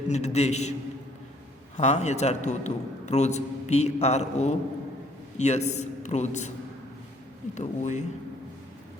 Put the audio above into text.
निर्देश हा याचा अर्थ होतो. Prose, PROS, prose. इथं ओ आहे.